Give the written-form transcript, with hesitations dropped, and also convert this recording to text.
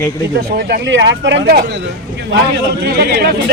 तिथं सोय चांगली आहे. आजपर्यंत.